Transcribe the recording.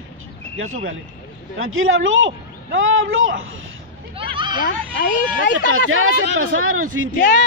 Ya sube, Ale. Tranquila, Blue. No, Blue. Ya, ahí está. Ya se pasaron, Cintia.